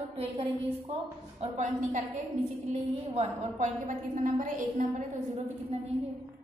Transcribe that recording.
12 करेंगे इसको और पॉइंट निकाल के नीचे के लिए 1, और पॉइंट के बाद कितना नंबर है, एक नंबर है, तो 0 भी कितना देंगे?